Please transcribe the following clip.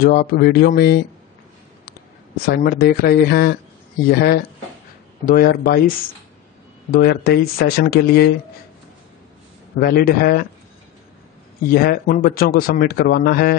जो आप वीडियो में असाइनमेंट देख रहे हैं यह 2022-2023 सेशन के लिए वैलिड है। यह उन बच्चों को सबमिट करवाना है।